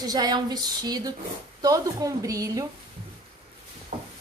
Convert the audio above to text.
Já é um vestido todo com brilho.